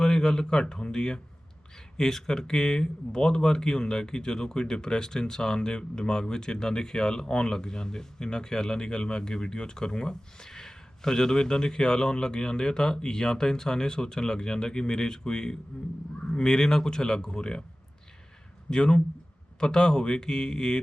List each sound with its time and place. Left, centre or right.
0.0 s speech: centre
18.7 s speech: left